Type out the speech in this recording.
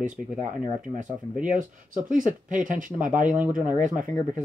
To speak without interrupting myself in videos. So please pay attention to my body language when I raise my finger, because